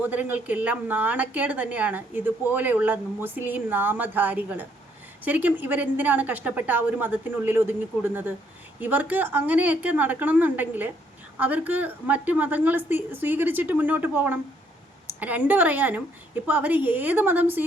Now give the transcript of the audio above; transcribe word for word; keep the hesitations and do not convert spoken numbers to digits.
സഹോദരങ്ങൾക്കെല്ലാം നാണക്കേട് തന്നെയാണ് ഇതുപോലെയുള്ള മുസ്ലിം നാമധാരികൾ. ശരിക്കും ഇവരെന്തിനാണ് കഷ്ടപ്പെട്ട ആ ഒരു മതത്തിനുള്ളിൽ ഒതുങ്ങിക്കൂടുന്നത്? ഇവർക്ക് അങ്ങനെയൊക്കെ നടക്കണം എന്നുണ്ടെങ്കിൽ അവർക്ക് മറ്റു മതങ്ങൾ സ്വീകരിച്ചിട്ട് മുന്നോട്ട് പോകണം. രണ്ട് പറയാനും ഇപ്പോൾ അവർ ഏത് മതം സ്വീ